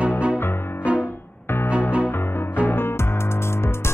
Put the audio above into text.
(no speech)